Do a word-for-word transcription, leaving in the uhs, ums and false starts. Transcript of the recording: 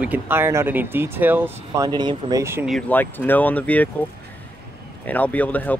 We can iron out any details, find any information you'd like to know on the vehicle, and I'll be able to help.